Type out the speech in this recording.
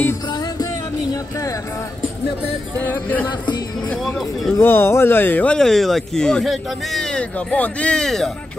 Pra rever a minha terra, meu pé que eu nasci. Bom, olha aí, olha ele aqui. Ô, gente amiga, bom dia.